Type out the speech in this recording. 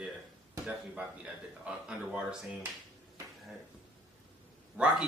Yeah, definitely about to be epic. The underwater scene. Rocky.